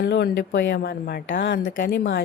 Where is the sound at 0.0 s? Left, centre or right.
Left.